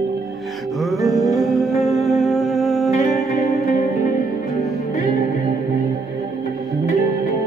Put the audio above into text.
Oh.